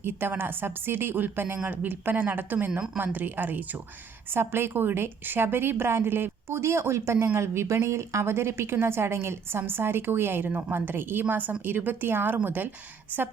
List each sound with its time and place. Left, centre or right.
0.0 s a woman's voice: right
4.3 s a woman's voice: right